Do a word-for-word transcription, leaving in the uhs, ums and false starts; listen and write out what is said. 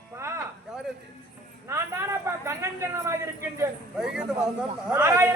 அப்பா, யாரு? நான் தானப்பா கண்ணன் ஜனமாக இருக்கின்றேன். வைகுந்த வாசன். நாராயண.